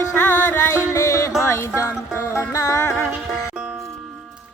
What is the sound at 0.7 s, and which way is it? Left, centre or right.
Music, left.